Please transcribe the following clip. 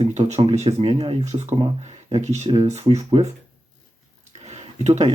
I to ciągle się zmienia i wszystko ma jakiś swój wpływ. I tutaj